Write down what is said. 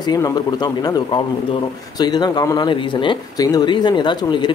Same number கொடுத்தோம் அப்படின்னா அந்த ப்ராப்ளம் வந்து வரும். ஸோ இதுதான் காமனான ரீசனு. ஸோ இந்த ஒரு ரீசன் ஏதாச்சும் உங்களுக்கு.